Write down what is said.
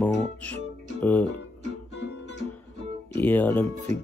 March, but yeah, I don't think.